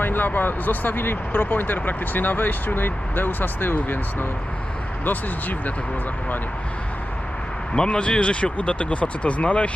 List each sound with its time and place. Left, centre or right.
0.0 s speech: left
7.7 s speech: left